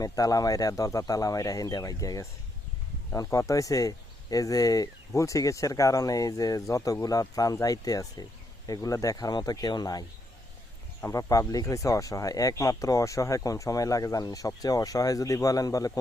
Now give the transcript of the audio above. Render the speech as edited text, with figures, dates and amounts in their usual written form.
তালা মাইরা, দরজা তালা মাইরা হিন্দে ভাগ্যা গেছে। এখন কত হয়েছে, এই যে ভুল চিকিৎসার কারণে এই যে যতগুলা প্রাণ যাইতে আছে, এগুলো দেখার মতো কেউ নাই। আমরা পাবলিক হয়েছে অসহায়। একমাত্র অসহায় কোন সময় লাগে জানেন? সবচেয়ে অসহায় যদি বলেন, বলে।